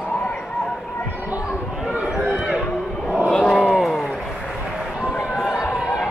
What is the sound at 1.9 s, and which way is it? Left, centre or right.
Run, right.